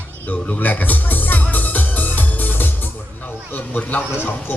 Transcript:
ดูลูกแรกกัน หมดเหล้าหมดเหล้าไปสองกลม